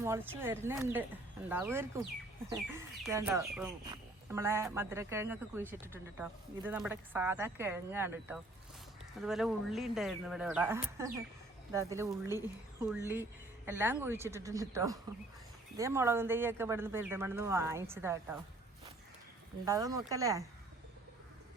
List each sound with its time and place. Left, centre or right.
0.0 s speech: centre
13.7 s speech: centre
19.6 s speech: centre